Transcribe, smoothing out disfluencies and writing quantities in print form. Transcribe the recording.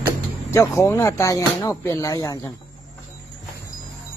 เจ้าของหน้าตายังไงเนาะ เปลี่ยนหลายอย่างจัง